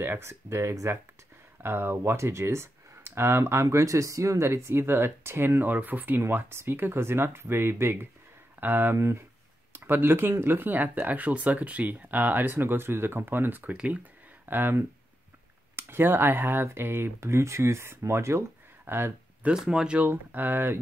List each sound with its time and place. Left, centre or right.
0.2 s speech: right
3.6 s speech: right
6.2 s speech: right
19.5 s speech: centre
20.0 s speech: right